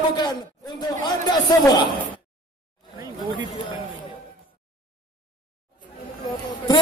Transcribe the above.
Bukan untuk anda semua.